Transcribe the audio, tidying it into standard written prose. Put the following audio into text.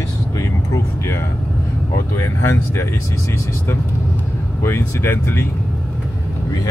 To improve their or to enhance their ACC system. Coincidentally, we